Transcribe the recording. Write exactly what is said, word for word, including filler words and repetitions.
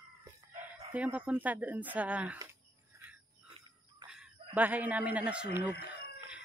Ito yung papunta doon sa bahay namin na nasunog.